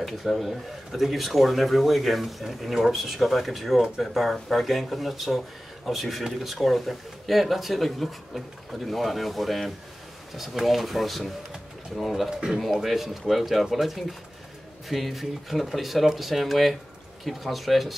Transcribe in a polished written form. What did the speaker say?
At this level, yeah. I think you've scored in every away game in Europe since you got back into Europe, bar Genk, couldn't it? So obviously you feel you can score out there. Yeah, that's it. Like, look, like I didn't know that now, but that's a good omen for us, and you know that motivation to go out there. But I think if we kind of probably set up the same way, keep the concentration.